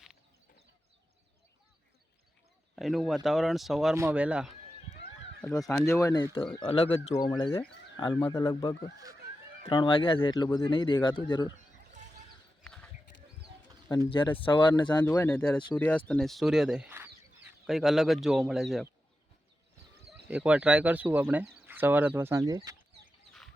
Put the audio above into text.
અહીંનું વાતાવરણ સવારમાં વહેલા અથવા સાંજે હોય ને તો અલગ જ જોવા મળે છે. હાલમાં તો લગભગ 3 વાગ્યા છે, એટલું બધું નહીં દેખાતું જરૂર, પણ જ્યારે સવાર ને સાંજ હોય ને ત્યારે સૂર્યાસ્ત અને સૂર્યોદય કંઈક અલગ જ જોવા મળે છે. એકવાર ટ્રાય કરશું આપણે સવાર અથવા સાંજે.